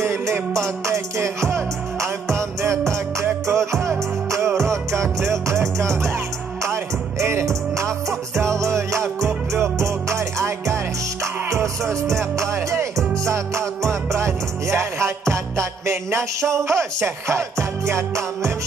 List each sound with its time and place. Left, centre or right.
0.8 s music: right
2.6 s music: right
3.5 s music: centre
4.6 s music: right
6.6 s music: right
9.2 s music: centre
9.8 s music: right
11.8 s music: centre
12.4 s music: right
14.1 s music: right